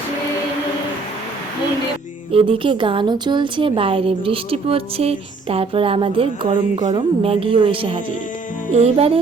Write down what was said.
এদিকে গানও চলছে, বাইরে বৃষ্টি পড়ছে, তারপর আমাদের গরম গরম ম্যাগিও এসে হাজির। এইবারে।